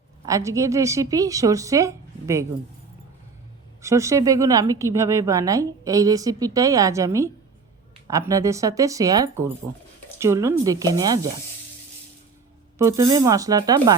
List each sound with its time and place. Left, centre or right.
0.3 s a woman's voice: centre
3.8 s a woman's voice: centre
12.8 s a woman's voice: centre